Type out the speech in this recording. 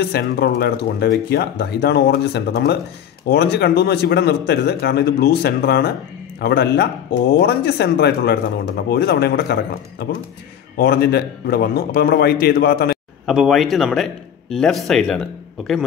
Centre ഉള്ളിടത്ത് കൊണ്ടുപോയി വെക്കുക. ഇതാണ് ഓറഞ്ച് സെൻറ്റർ. നമ്മൾ ഓറഞ്ച് കണ്ടു എന്ന് വെച്ച് ഇവിടെ നിർത്തരുത്, കാരണം ഇത് ബ്ലൂ സെൻറ്ററാണ്. അവിടെ അല്ല, ഓറഞ്ച് സെൻറ്റർ ആയിട്ടുള്ളിടത്താണ് കൊണ്ടുവരുന്നത്. അപ്പോൾ ഒരു തവണയും കൂടെ കറക്കണം. അപ്പം ഓറഞ്ചിന്റെ ഇവിടെ വന്നു. അപ്പോൾ നമ്മുടെ വൈറ്റ് ഏത് ഭാഗത്താണ്? അപ്പോൾ വൈറ്റ് നമ്മുടെ ലെഫ്റ്റ് സൈഡിലാണ്. ഓക്കെ.